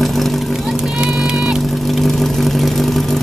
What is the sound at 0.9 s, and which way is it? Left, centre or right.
Vehicle, centre.